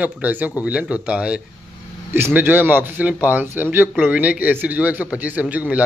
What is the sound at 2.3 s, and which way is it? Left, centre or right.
A man's voice, right.